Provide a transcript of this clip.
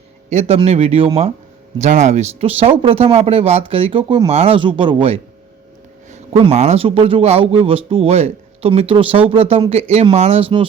એ તમને વિડીયોમાં જણાવીશ. તો સૌ પ્રથમ આપણે વાત કરી કે કોઈ માણસ ઉપર હોય, કોઈ માણસ ઉપર જો આવું કોઈ વસ્તુ હોય તો મિત્રો, સૌ પ્રથમ કે એ માણસનો